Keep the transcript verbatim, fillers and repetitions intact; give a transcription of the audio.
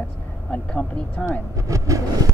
On company time.